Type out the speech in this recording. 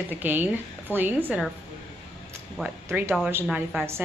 The Gain Flings that are, what, $3.95.